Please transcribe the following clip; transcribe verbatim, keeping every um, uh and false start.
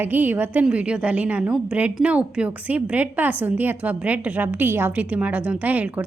ಹಾಗೆ ಇವತ್ತಿನ ವಿಡಿಯೋದಲ್ಲಿ ನಾನು ಬ್ರೆಡ್ನ ಉಪಯೋಗಿಸಿ ಬ್ರೆಡ್ ಬಾಸುಂದಿ ಅಥವಾ ಬ್ರೆಡ್ ರಬ್ಡಿ ಯಾವ ರೀತಿ ಮಾಡೋದು ಅಂತ ಹೇಳ್ಕೊಡ್ತೀನಿ.